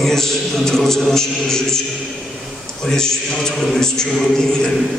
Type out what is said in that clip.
Jest na drodze naszego życia. On jest światłem, jest przewodnikiem.